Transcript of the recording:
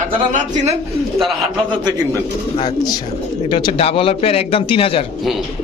আর যারা না চিনেন তারা হাট বাজার থেকে কিনবেন। আচ্ছা, এটা হচ্ছে ডাবল পেয়ার, একদম 3000। হুম।